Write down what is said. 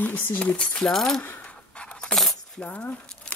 Ici, j'ai des petites fleurs. Ça, des petites fleurs.